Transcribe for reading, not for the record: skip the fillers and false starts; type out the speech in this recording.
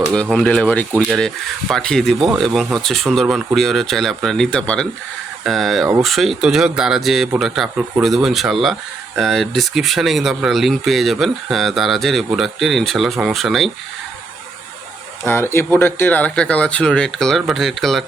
Home delivery কুরিয়ারে পাঠিয়ে দিব এবং হচ্ছে সুন্দরবন কুরিয়ারে চাইলে আপনারা নিতে পারেন অবশ্যই। তো যাই হোক, দারাজে প্রোডাক্টটা আপলোড করে দেবো ইনশাল্লাহ। ডিসক্রিপশানে কিন্তু আপনারা লিঙ্ক পেয়ে যাবেন দারাজের এই প্রোডাক্টের, ইনশাল্লাহ সমস্যা নাই। আর এই প্রোডাক্টের আরেকটা কালার ছিল red colour, but red colour.